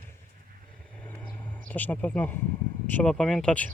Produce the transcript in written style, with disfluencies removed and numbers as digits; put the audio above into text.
Też na pewno trzeba pamiętać.